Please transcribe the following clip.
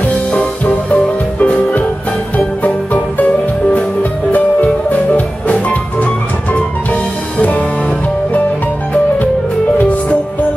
Stop.